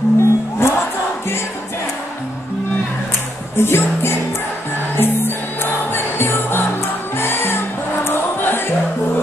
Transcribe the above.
No, I don't give a damn. You keep reminiscing on when you were my man, but I'm over you.